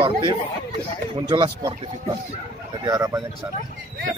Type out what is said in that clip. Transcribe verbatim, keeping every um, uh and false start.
Sportif, muncullah sportivitas. Jadi harapannya ke sana. Jadi